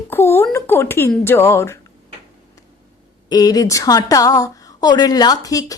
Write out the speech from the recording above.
কোন কঠিন জ্বর। এর ঝাঁটা ওর লাথি।